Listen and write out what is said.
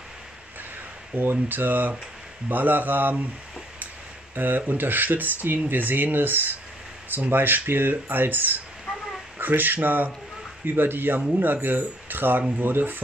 Und Balaram unterstützt ihn. Wir sehen es zum Beispiel, als Krishna über die Yamuna getragen wurde